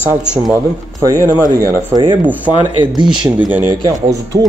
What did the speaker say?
Sal tushunmadim. FE nima degani? FE bu Fan Edition degani ekan. Hozir.